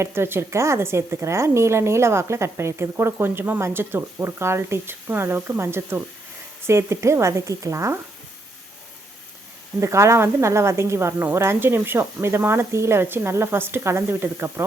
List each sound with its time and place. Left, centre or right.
0.0 s a woman's voice: right
9.8 s a woman's voice: right